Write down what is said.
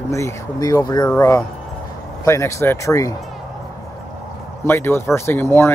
With me over there playing next to that tree. Might do it first thing in the morning.